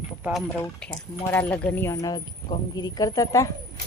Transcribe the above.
પપ્પા હમણાં ઉઠ્યા, મોરા લગની અને કામગીરી કરતા હતા.